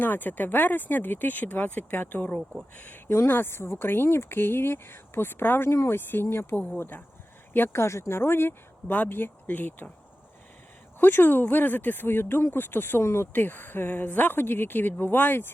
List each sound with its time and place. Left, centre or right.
0.0 s speech: left
11.0 s speech: left